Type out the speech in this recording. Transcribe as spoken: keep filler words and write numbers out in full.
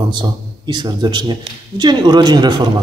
Gorąco i serdecznie w dzień urodzin reformatorów.